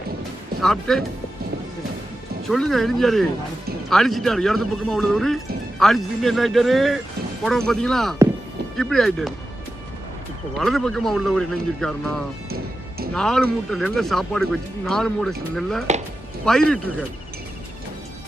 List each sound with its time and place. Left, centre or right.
0.6 s speech: centre
2.4 s speech: centre
10.6 s speech: centre
12.5 s music: right
13.1 s speech: centre